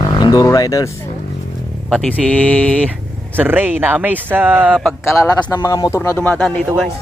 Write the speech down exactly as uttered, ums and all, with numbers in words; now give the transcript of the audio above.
Enduro riders. Pati si Sir Ray na-amaze sa pagkalalakas ng mga motor na dumadaan dito, guys.